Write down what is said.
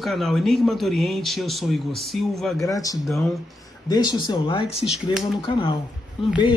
Canal Enigma do Oriente, eu sou Igor Silva, gratidão. Deixe o seu like e se inscreva no canal. Um beijo.